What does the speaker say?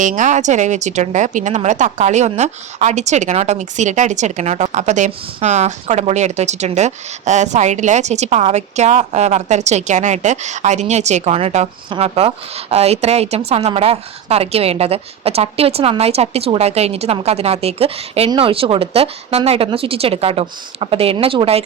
തേങ്ങ ചിരവി വെച്ചിട്ടുണ്ട്. പിന്നെ നമ്മൾ തക്കാളി ഒന്ന് അടിച്ചെടുക്കണം കേട്ടോ, മിക്സിയിലിട്ട് അടിച്ചെടുക്കണം കേട്ടോ. അപ്പോൾ അതേ കുടംപുളി എടുത്ത് വെച്ചിട്ടുണ്ട്. സൈഡിൽ ചേച്ചി പാവയ്ക്ക വറുത്തരച്ച് വെക്കാനായിട്ട് അരിഞ്ഞ് വെച്ചേക്കുവാണ് കേട്ടോ. അപ്പോൾ ഇത്രയും ഐറ്റംസാണ് നമ്മുടെ കറിക്ക് വേണ്ടത്. അപ്പോൾ ചട്ടി വെച്ച് നന്നായി ചട്ടി ചൂടാക്കി കഴിഞ്ഞിട്ട് നമുക്ക് അതിനകത്തേക്ക് എണ്ണ ഒഴിച്ച് കൊടുത്ത് നന്നായിട്ടൊന്ന് ചുറ്റിച്ചെടുക്കാം കേട്ടോ. അപ്പോൾ അത് എണ്ണ ചൂടായി.